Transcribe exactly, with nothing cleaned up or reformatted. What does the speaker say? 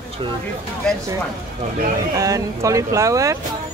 Two. And, uh, And cauliflower.